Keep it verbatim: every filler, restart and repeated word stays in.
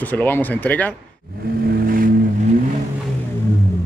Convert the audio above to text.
Se lo vamos a entregar.